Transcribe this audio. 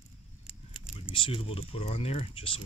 would be suitable to put on there, just so